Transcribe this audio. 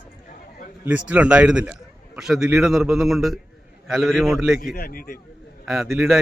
ലിസ്റ്റിലുണ്ടായിരുന്നില്ല. പക്ഷേ ദില്ലിയുടെ നിർബന്ധം കൊണ്ട് കാൽവരി മൗണ്ടിലേക്ക്, ദില്ലിയുടെ.